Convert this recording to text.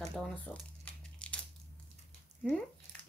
Doona soo.